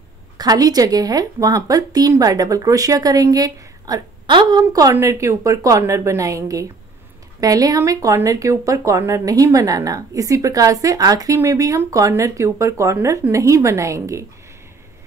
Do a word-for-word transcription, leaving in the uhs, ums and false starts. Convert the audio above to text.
खाली जगह है वहां पर तीन बार डबल क्रोशिया करेंगे और अब हम कॉर्नर के ऊपर कॉर्नर बनाएंगे। पहले हमें कॉर्नर के ऊपर कॉर्नर नहीं बनाना। इसी प्रकार से आखिरी में भी हम कॉर्नर के ऊपर कॉर्नर नहीं बनाएंगे।